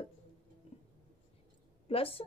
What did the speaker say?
plus.